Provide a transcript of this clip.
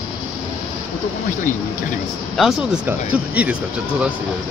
男の人に人気あります。あ、そうですか。はい。ちょっといいですか、ちょっと撮らせていただいて。